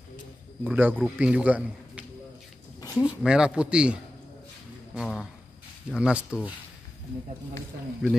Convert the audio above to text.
Garuda grouping juga nih. Merah putih. Wah, ganas tuh. Bhinneka Tunggal Ika nih.